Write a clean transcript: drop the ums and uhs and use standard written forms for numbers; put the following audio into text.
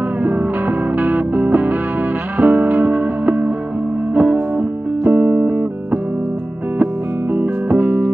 (no speech)